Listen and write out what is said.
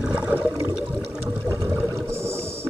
(no speech)